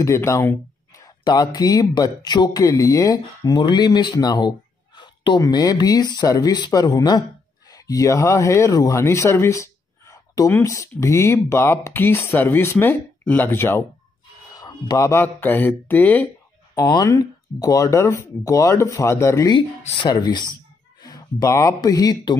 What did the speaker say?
देता हूं ताकि बच्चों के लिए मुरली मिस ना हो। तो मैं भी सर्विस पर हूं ना। यह है रूहानी सर्विस। तुम भी बाप की सर्विस में लग जाओ। बाबा कहते on God fatherly service. बाप ही तुम।